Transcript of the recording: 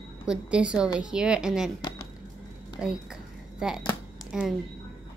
Put this over here and then like that, and.